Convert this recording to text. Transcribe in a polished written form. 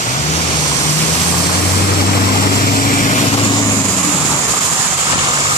(no speech)